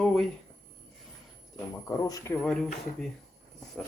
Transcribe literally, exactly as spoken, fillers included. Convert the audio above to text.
Готовий. Я макарошки варю собі.